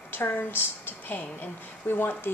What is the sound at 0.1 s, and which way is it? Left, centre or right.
A woman's voice, left.